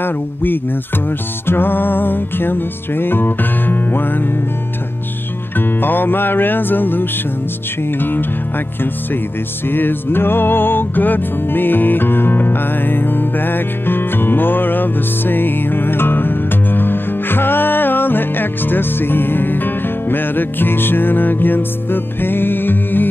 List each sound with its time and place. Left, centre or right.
0.0 s music: left
5.6 s music: left
9.7 s music: left